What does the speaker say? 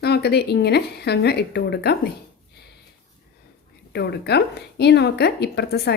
നമുക്കത് ഇങ്ങനെ അങ്ങ് ഇട്ട് കൊടുക്കാം. ഇട്ട് കൊടുക്കാം. ഇനി നമുക്ക് ഇപ്പുറത്തെ.